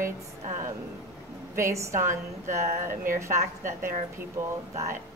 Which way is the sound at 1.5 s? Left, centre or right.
Right.